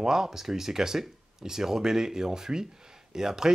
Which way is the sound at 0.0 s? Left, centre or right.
Centre.